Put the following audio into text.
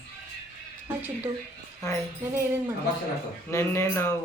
Hi Chintu. Hi. ನೆನ್ನೆ ಏನೇನು ಮಾಡಿದೆ? ನಿನ್ನೆ ನಾವು.